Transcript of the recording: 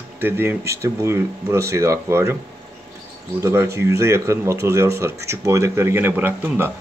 Dediğim işte bu burasıydı akvaryum. Burada belki 100'e yakın vatoz yavrusu var. Küçük boydakileri gene bıraktım da.